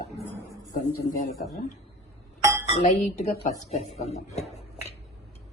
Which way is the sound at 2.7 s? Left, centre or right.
Left.